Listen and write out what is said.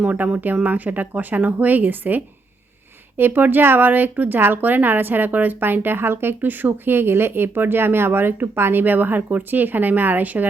মোটামুটি আমার মাংসটা কষানো হয়ে গেছে। এ পর্যায়ে আবারও একটু জাল করে নাড়াচাড়া করে পানিটা হালকা একটু শুকিয়ে গেলে এ পর্যায়ে আমি আবারও একটু পানি ব্যবহার করছি। এখানে আমি 250